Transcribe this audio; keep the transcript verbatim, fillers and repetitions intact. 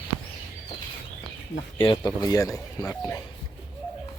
না। এর তো কোনো ইয়ে নেই, নাট নেই।